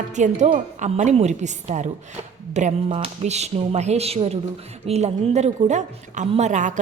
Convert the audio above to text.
నాట్యంతో అమ్మని మురిపిస్తారు. బ్రహ్మ, విష్ణు, మహేశ్వరుడు వీళ్ళందరూ కూడా అమ్మ రాక.